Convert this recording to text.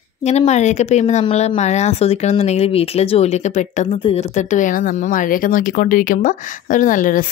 ഇങ്ങനെ മഴയൊക്കെ പെയ്യുമ്പോൾ നമ്മൾ മഴ ആസ്വദിക്കണം എന്നുണ്ടെങ്കിൽ വീട്ടിലെ ജോലിയൊക്കെ പെട്ടെന്ന് തീർത്തിട്ട് വേണം നമ്മൾ മഴയൊക്കെ നോക്കിക്കൊണ്ടിരിക്കുമ്പോൾ ഒരു നല്ല രസം.